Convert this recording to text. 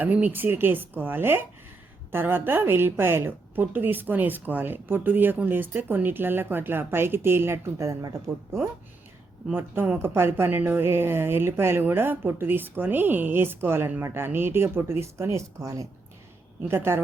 అవి మిక్సీకి వేసుకోవాలి. తర్వాత వెల్లిపాయలు పొట్టు తీసుకొని వేసుకోవాలి. పొట్టు తీయకుండా వేస్తే కొన్నిట్లలో అట్లా పైకి తేలినట్టు ఉంటుంది అనమాట పొట్టు. మొత్తం ఒక 10-12 ఎల్లిపాయలు కూడా పొట్టు తీసుకొని వేసుకోవాలన్నమాట. నీట్గా పొట్టు తీసుకొని వేసుకోవాలి. ఇంకా తర్వాత.